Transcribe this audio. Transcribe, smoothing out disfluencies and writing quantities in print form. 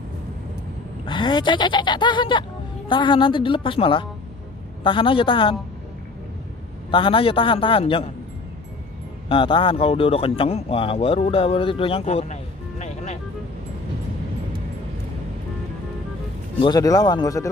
Cak, cak, cak, cak, tahan, Cak. Tahan, nanti dilepas malah. Tahan aja, tahan. Tahan aja, tahan, tahan. Jangan. Nah, tahan, kalau dia udah kenceng, wah baru udah berarti udah nyangkut. Kena, kena. Nggak usah dilawan, nggak usah dilawan.